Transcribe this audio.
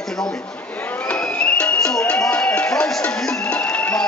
Economic. So my advice to you, my